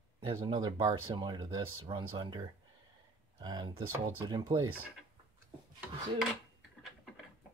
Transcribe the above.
There's another bar similar to this, runs under, and this holds it in place. Two.